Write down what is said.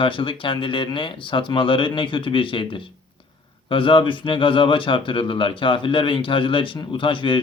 Karşılık kendilerini satmaları ne kötü bir şeydir. Gazap üstüne gazaba çarptırıldılar. Kafirler ve inkarcılar için utanç verici.